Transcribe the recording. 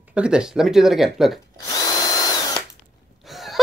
Look at this. Let me do that again. Look.